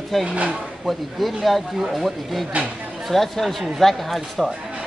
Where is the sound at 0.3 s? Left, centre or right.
Right.